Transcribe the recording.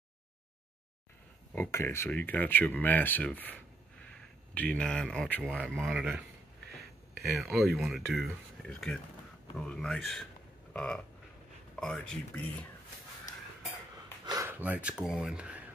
Okay, so you got your massive G9 ultrawide monitor, and all you want to do is get those nice RGB lights going.